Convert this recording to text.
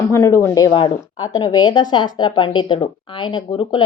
బ్రాహ్మణుడు ఉండేవాడు. అతను వేదశాస్త్ర పండితుడు. ఆయన గురుకుల.